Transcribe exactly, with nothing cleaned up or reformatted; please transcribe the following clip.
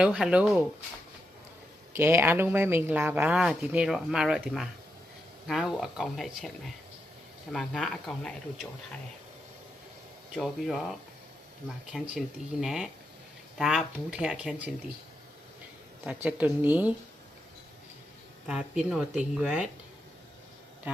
ဟယ်လိုဟယ်လိုကဲအားလုံးပဲမင်္ဂလာပါ။ဒီနေ့တော့အမတော့ဒီမှာငါးကိုအကောင်လိုက်ချက်မယ်ဒီမှာငါးအကောင်လိုက်အဲ့လိုကြော်ထားတယ်ကြော်ပြီးတော့ဒီမှာခရမ်းချဉ်သီးနဲ့ဒါကဘူးထဲအခရမ်းချဉ်သီးဒါကြက်သွန်နီဒါပျဉ်တော်တင်ရွက်။